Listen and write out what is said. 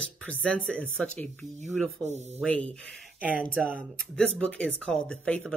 Presents it in such a beautiful way. And this book is called The Faith of